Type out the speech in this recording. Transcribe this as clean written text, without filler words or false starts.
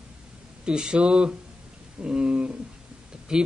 To show the people.